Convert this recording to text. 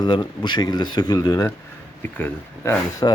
Bu şekilde söküldüğüne dikkat edin. Yani